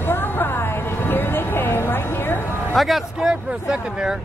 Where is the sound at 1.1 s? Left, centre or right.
Left.